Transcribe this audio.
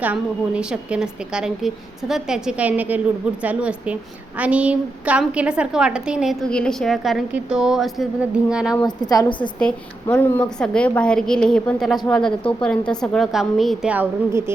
काम होणे शक्य नसते, कारण की सतत त्याची काही ना काही लुडबुड चालू असते आणि काम केल्यासारखं वाटतही नाही तो गेल्याशिवाय, कारण की तो असले धिंगाणा मस्ती चालूच असते. म्हणून मग सगळे बाहेर गेले, हे पण त्याला सोडायला जातात, तोपर्यंत सगळं काम मी इथे आवरून घेते.